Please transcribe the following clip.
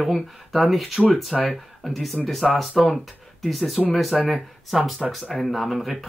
Da nicht schuld sei an diesem Desaster und diese Summe seine Samstagseinnahmen.